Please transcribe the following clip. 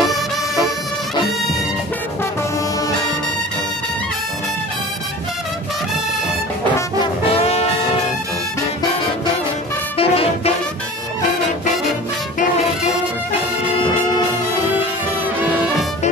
(no speech)